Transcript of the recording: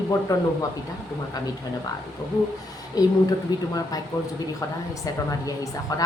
পৰিৱৰ্তন নোহোৱা পিতা, তোমাক আমি ধন্যবাদ। প্ৰভু, এই মুহূৰ্তত তুমি তোমাৰ বাক্যৰ যোগেদি সদায় চেতনা দি আহিছা, সদায়।